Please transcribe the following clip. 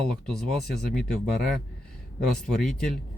Мало хто з вас, я замітив, бере растворитель.